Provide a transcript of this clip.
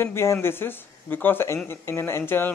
Behind this is because in an n-channel